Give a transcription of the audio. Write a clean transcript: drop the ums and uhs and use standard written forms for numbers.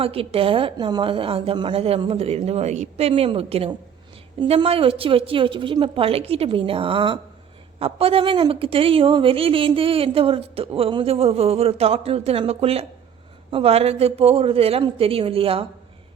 கிட்ட நம்ம அந்த மனதை நம்ம வந்து எப்பயுமே நம்ம வைக்கணும். இந்த மாதிரி வச்சு வச்சு வச்சு வச்சு நம்ம பழகிட்டோம் அப்படின்னா அப்போதாமே நமக்கு தெரியும் வெளியிலேருந்து எந்த ஒரு தாட்டு வந்து நமக்குள்ளே வர்றது போகிறது எல்லாம் நமக்கு தெரியும் இல்லையா?